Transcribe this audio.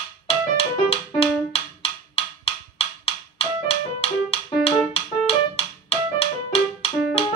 (no speech)